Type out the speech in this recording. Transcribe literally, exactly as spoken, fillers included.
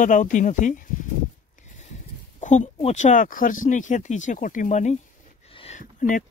આવતી નથી. ખૂબ ઓછા ખર્ચની ખેતી છે કોઠીંબાની અને.